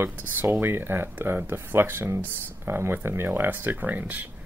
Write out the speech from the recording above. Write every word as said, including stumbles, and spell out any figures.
Looked solely at uh, deflections um, within the elastic range.